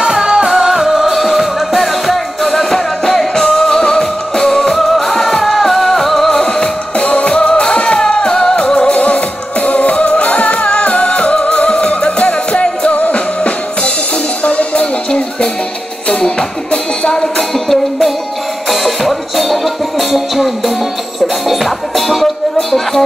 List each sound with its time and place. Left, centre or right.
0.0 s music: centre
6.4 s music: left
8.5 s music: left
16.1 s music: centre
17.6 s music: centre